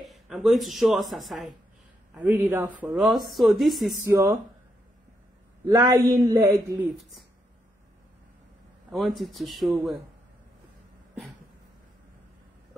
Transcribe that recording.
I'm going to show us as I read it out for us. So this is your lying leg lift. I want it to show well.